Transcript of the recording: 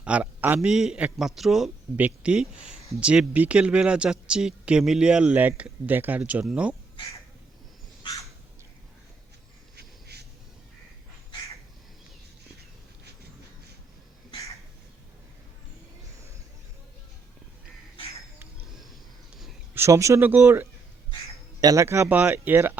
আর আমি একমাত্র ব্যক্তি যে বিকেলবেলা যাচ্ছি ক্যামেলিয়া লেক দেখার জন্য। শমশেরনগর এলাকা বা এর